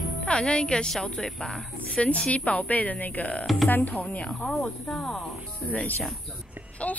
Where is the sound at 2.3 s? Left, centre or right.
Left.